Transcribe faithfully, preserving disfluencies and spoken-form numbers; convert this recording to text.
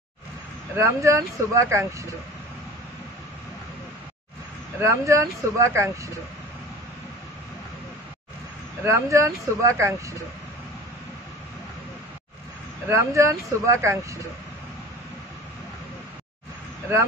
రంజాన్ శుభాకాంక్షలు. రంజాన్ శుభాకాంక్షలు. రంజాన్ శుభాకాంక్షలు. రంజాన్ శుభాకాంక్షలు.